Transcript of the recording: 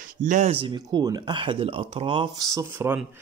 لازم يكون أحد الأطراف صفرا.